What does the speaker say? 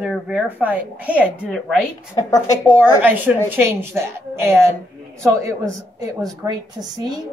Verify, hey, I did it right, or I should have changed that. And so it was great to see.